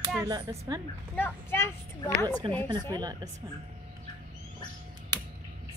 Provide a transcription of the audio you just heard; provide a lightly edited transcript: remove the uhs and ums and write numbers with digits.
Should we light this one? Not just one. What's going to happen if we light this one?